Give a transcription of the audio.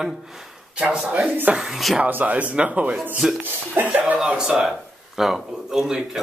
Cow size. Cow size. No, it's Cow outside. Oh. Only cow.